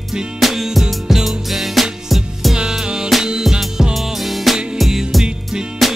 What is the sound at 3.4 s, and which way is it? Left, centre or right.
Music, centre.